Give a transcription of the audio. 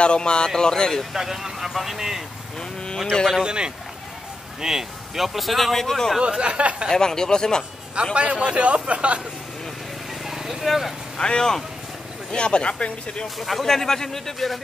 Aroma telurnya gitu. Dagangan abang ini. Mau coba juga nih. Nih, dioplos aja sama itu tuh. Ayo Bang, dioplosin Bang. Apa yang mau dioplos? Ayo. Ini apa nih? Apa yang bisa dioplos? Aku jangan dimasukin YouTube biar nanti.